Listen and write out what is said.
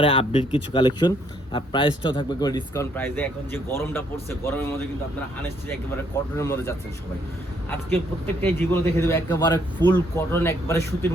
Update কিছু collection, আর প্রাইসটাও থাকবে একেবারে ডিসকাউন্ট প্রাইসে। এখন যে গরমটা পড়ছে, গরমের মধ্যে কিন্তু আপনারা আনস্টিচ একেবারে কটনের মধ্যে যাচ্ছেন সবাই। আজকে প্রত্যেকটাই যেগুলো দেখে দেবে একেবারে ফুল কটন, একবারে সুতির।